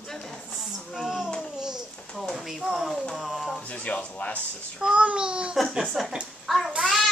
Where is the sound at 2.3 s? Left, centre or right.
Centre.